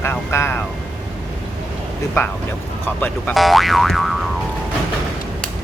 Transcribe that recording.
99 หรือเปล่า เดี๋ยวผมขอเปิดดูแป๊บ